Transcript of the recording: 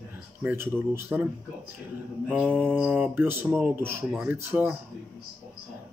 Neću da odustanem. Bio sam malo do Šumarica.